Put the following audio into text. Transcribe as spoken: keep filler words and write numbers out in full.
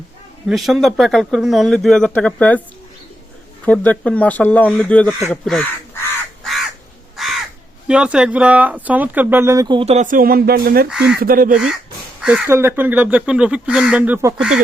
নিঃসন্দেহে আপনারা কালেক্ট করবেন, অনলি দুই হাজার টাকা প্রাইস। ঠোঁট দেখবেন, মাশাল্লাহ, অনলি দুই হাজার টাকা প্রাইস। ভিউয়ার্স, একজোড়া চমৎকার ব্লাড লাইনের কবুতর আছে, ওমান ব্লাড লাইনের তিন ফেদারের বেবি। স্টাইল দেখবেন, গ্রাফ দেখবেন, রফিক পিজন ব্র্যান্ডের পক্ষ থেকে।